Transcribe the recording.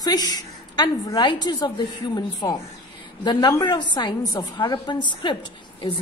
Fish and varieties of the human form. The number of signs of Harappan script is